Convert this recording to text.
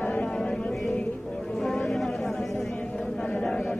വേണ്ടി.